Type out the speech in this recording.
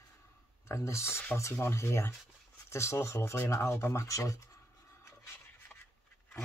Then this spotty one here. This will look lovely in an album, actually.